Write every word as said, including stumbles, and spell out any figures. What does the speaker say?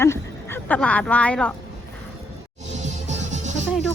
ตลาดวายหรอก เขาจะให้ดู